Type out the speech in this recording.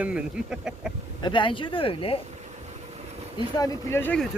Benim. Bence de öyle. İnsan bir plaja götür.